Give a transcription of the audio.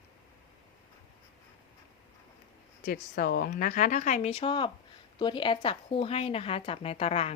72นะคะ ถ้าใครไม่ชอบตัวที่แอดจับคู่ให้นะคะ จับในตาราง